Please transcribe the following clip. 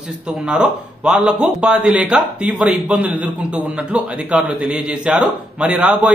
నివసిస్తూ ఉన్నారో వాళ్లకు ఉపాధి లేక తీవ్ర ఇబ్బందులు ఎదుర్కొంటూ ఉన్నట్లు అధికారులు తెలియజేశారు. మరి రాబోయే